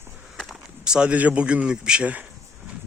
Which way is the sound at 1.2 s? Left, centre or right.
Right.